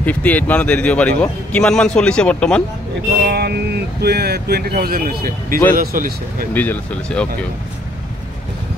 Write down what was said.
58 মানত এৰি দিব পাৰিব। কিমান মান চলিছে বৰ্তমান? এইখন 20,000 হৈছে, 20,000 চলিছে। 20,000 চলিছে, অ'কে।